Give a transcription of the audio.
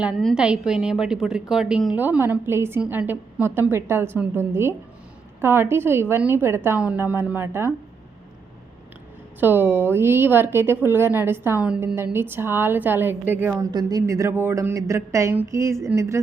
అంతా అయిపోయినాయి. బట్ ఇప్పుడు రికార్డింగ్లో మనం ప్లేసింగ్ అంటే మొత్తం పెట్టాల్సి ఉంటుంది కాబట్టి సో ఇవన్నీ పెడతా ఉన్నాం అనమాట. సో ఈ వర్క్ అయితే ఫుల్గా నడుస్తూ ఉండిందండి. చాలా చాలా హెక్టిక్గా ఉంటుంది. నిద్రపోవడం, నిద్ర టైంకి నిద్ర.